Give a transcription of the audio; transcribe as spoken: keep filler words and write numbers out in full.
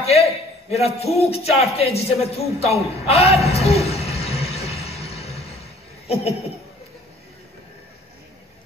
के मेरा थूक चाटते हैं जिसे मैं थूकता हूं। आज थूक।